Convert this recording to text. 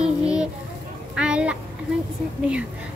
Ala.